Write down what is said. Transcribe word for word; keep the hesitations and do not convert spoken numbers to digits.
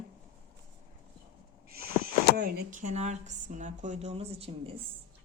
Şöyle kenar kısmına koyduğumuz için biz.